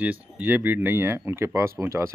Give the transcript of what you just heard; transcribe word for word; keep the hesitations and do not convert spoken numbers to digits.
ये ब्रीड नहीं है उनके पास पहुंचा।